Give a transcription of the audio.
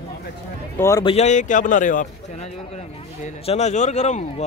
तो और भैया ये क्या बना रहे हो आप? चना जोर गरम है, चना जोर गरम।